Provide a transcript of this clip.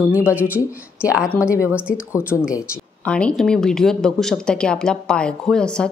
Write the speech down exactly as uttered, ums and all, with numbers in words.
दोन्ही बाजूची ती आतमध्ये व्यवस्थित खोचून घ्यायची. आणि तुम्ही व्हिडिओत बघू शकता की आपला पायघोळ असा.